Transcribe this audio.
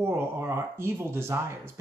Or our evil desires.